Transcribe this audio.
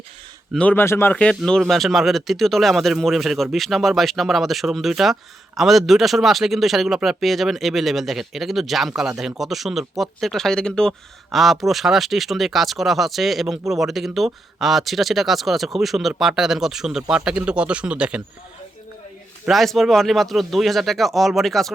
নূর mansion market, নূর mansion মার্কেটের তৃতীয় তলায় আমাদের মরিয়ম শাড়িঘর। 20 নম্বর, 22 নম্বর আমাদের শোরুম দুইটা। আমাদের দুইটা শোরুম আসলে কিন্তু এই শাড়িগুলো আপনারা পেয়ে যাবেন এভেলেবেল। দেখেন, এটা কিন্তু জাম কালার, দেখেন কত সুন্দর। প্রত্যেকটা শাড়িতে কিন্তু পুরো সারাশটি স্টোন দিয়ে কাজ করা আছে এবং পুরো বডিতে কিন্তু ছিটা ছিটা কাজ করা আছে, খুবই সুন্দর। পাড়টা দেখেন কত সুন্দর, পাড়টা কিন্তু কত সুন্দর দেখেন। প্রাইস পড়বে অনলি মাত্র 2000 টাকা, অল বডি কাজ করা।